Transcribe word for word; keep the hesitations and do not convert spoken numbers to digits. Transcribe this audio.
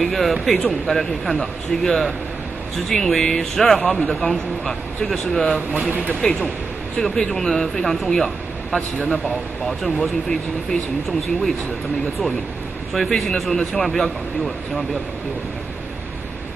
一个配重，大家可以看到是一个直径为十二毫米的钢珠啊，这个是个模型飞机的配重，这个配重呢非常重要，它起着呢保保证模型飞机飞行重心位置的这么一个作用，所以飞行的时候呢，千万不要搞丢了，千万不要搞丢了。